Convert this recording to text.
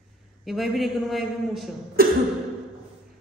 E mai bine că nu mai avem ușă.